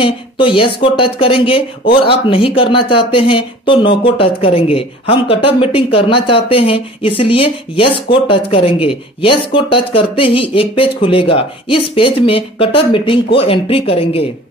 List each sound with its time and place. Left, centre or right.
0.0 s speech: left